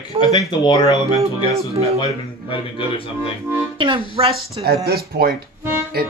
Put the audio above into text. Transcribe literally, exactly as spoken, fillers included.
I think the water elemental guess was might have been might have been good or something. Gonna rest today. At this point, it.